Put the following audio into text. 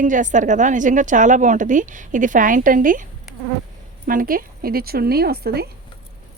చేస్తారు కదా, నిజంగా చాలా బాగుంటుంది. ఇది ప్యాంట్ అండి మనకి. ఇది చున్నీ వస్తుంది.